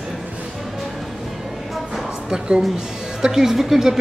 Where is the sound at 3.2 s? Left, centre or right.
Centre.